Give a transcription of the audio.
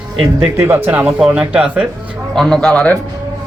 এই দেখতেই পাচ্ছেন আমার পরনে একটা আছে অন্য কালারের।